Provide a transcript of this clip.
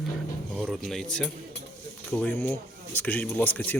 Городниця. Клеймо. Скажіть, будь ласка, ціну.